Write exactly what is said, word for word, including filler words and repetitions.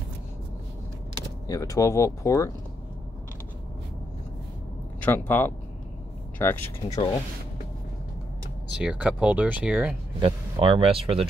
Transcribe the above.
You have a twelve volt port, trunk pop, traction control. See your cup holders here. You got armrest for the